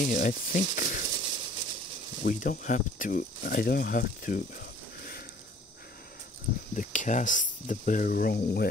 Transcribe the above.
I think we don't have to, I don't have to the cast the very wrong way.